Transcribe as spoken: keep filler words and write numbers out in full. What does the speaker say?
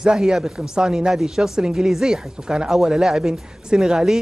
زاهية بقمصان نادي تشيلسي الإنجليزي، حيث كان أول لاعب سنغالي.